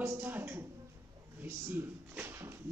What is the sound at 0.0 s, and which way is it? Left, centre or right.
A woman's voice, right.